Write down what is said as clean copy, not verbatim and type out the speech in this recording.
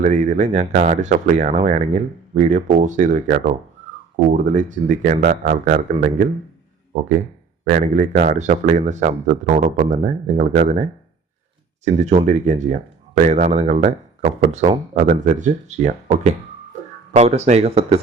രീതിയിൽ ഞാൻ card shuffle ചെയ്യാണ്. വേണമെങ്കിൽ വീഡിയോ പോസ്റ്റ് ചെയ്ത് വെക്കാം കേട്ടോ, കൂടുതൽ ചിന്തിക്കേണ്ട ആൾക്കാർക്കുണ്ടെങ്കിൽ. ഓക്കെ, വേണമെങ്കിൽ ഈ കാർഡ് ഷഫിൾ ചെയ്യുന്ന ശബ്ദത്തിനോടൊപ്പം തന്നെ നിങ്ങൾക്കതിനെ ചിന്തിച്ചുകൊണ്ടിരിക്കുകയും ചെയ്യാം. അപ്പോൾ ഏതാണ് നിങ്ങളുടെ കംഫർട്ട് സോൺ അതനുസരിച്ച് ചെയ്യാം. ഓക്കെ, അപ്പോൾ അവരുടെ സ്നേഹം.